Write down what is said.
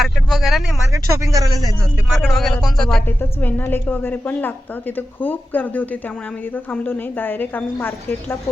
Market बघायला नाही, market shopping करायला जायचं असते. मार्केट बघायला कोण जाते? वाटेतच वेण्णा लेक वगैरे पण लागतं. तिथे खूप गर्दी होती, त्यामुळे आम्ही तिथं थांबलो नाही. डायरेक्ट आम्ही मार्केटला.